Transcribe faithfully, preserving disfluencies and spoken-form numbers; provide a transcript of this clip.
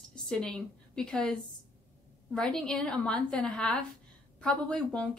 Sitting, because writing in a month and a half probably won't.